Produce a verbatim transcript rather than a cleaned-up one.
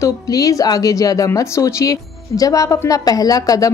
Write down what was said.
तो प्लीज़ आगे ज़्यादा मत सोचिए। जब आप अपना पहला कदम।